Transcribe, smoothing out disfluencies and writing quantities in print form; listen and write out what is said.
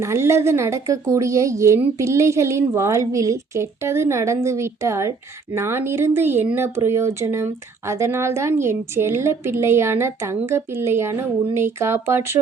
நல்லது நடக்கக்கூடிய என் பிள்ளைகளின் வாழ்வில் கெட்டது நடந்துவிட்டால் நான் இருந்து என்ன பிரயோஜனம்? அதனால்தான் என் செல்ல பிள்ளையான தங்க பிள்ளையான உன்னை காப்பாற்ற.